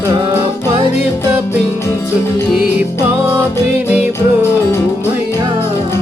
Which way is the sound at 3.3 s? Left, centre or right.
Right.